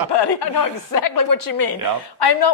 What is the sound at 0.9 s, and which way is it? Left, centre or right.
A woman's voice, left.